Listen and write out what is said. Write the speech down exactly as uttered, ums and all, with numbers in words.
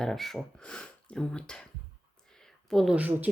Хорошо. От. Положу.